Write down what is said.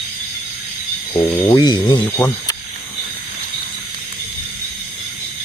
โอ้ยนี่ทุกคน